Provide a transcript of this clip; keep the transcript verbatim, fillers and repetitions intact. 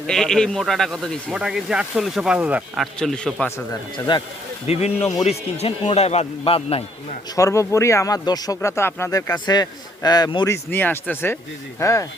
এই- এই মোটাটা কত কিনছি? মোটা কিনছি আটচল্লিশশো পাঁচ হাজার। আটচল্লিশশো পাঁচ হাজার। আচ্ছা যাক, বিভিন্ন মরিচ কিনছেন, কোনোটাই বাদ বাদ নাই। সর্বোপরি আমার দর্শকরা তো আপনাদের কাছে আহ, মরিচ নিয়ে আসতেছে, হ্যাঁ।